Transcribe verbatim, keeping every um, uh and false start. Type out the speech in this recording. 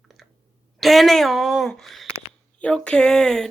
되네요. 이렇게.